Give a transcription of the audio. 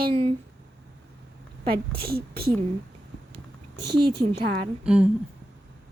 น ปฏิผิน ที่ถิ่นฐาน อืม